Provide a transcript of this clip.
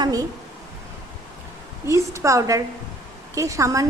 আমি ইস্ট পাউডারকে সামান্য।